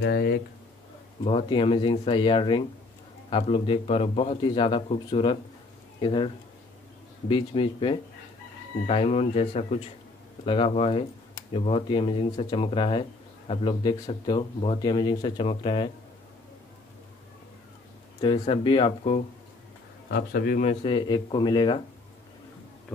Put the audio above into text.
एक बहुत ही अमेजिंग सा ईयर रिंग आप लोग देख पा रहे हो, बहुत ही ज़्यादा खूबसूरत। इधर बीच बीच पे डायमंड जैसा कुछ लगा हुआ है जो बहुत ही अमेजिंग सा चमक रहा है। आप लोग देख सकते हो, बहुत ही अमेजिंग सा चमक रहा है। तो ये सब भी आपको आप सभी में से एक को मिलेगा।